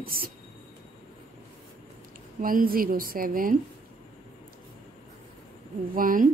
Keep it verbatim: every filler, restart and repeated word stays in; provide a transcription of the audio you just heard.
One zero seven one.